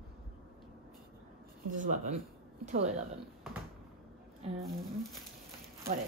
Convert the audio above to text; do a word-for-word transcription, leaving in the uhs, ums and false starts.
I just love them. Totally love them. Um, what